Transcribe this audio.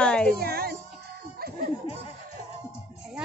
Yan.